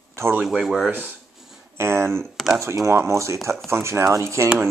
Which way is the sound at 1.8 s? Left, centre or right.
Right.